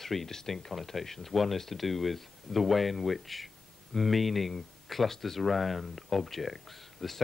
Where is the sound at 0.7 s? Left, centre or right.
Centre.